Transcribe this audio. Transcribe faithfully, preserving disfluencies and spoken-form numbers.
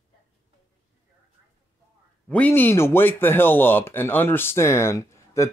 We need to wake the hell up and understand that